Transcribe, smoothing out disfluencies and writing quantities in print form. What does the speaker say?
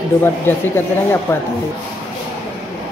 दो बार जैसे ही करते रहेंगे आपको आता है।